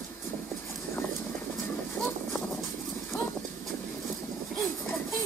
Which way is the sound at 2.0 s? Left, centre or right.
Left.